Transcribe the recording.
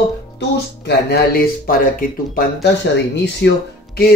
Tus canales para que tu pantalla de inicio quede.